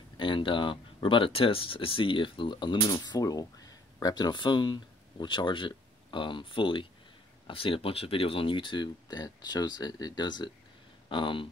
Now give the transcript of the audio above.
And we're about to test to see if aluminum foil wrapped in a phone will charge it fully. I've seen a bunch of videos on YouTube that shows that it does it.